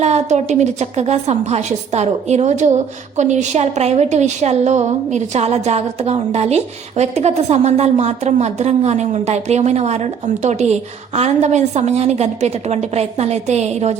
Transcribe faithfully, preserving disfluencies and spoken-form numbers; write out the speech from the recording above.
తోటి మీరు చక్కగా సంభాషిస్తారు. ఈరోజు కొన్ని విషయాలు, ప్రైవేటు విషయాల్లో మీరు చాలా జాగ్రత్తగా ఉండాలి. వ్యక్తిగత సంబంధాలు మాత్రం మధురంగానే ఉంటాయి. ప్రియమైన వారితోటి ఆనందమైన సమయాన్ని గడిపేటటువంటి ప్రయత్నాలు అయితే ఈరోజు.